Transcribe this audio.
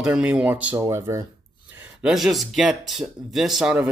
Me whatsoever. Let's just get this out of